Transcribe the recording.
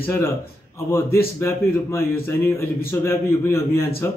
र अब देशव्यापी रूपमा यो चाहिँ नि अहिले विश्वव्यापी यो पनि अभियान छ।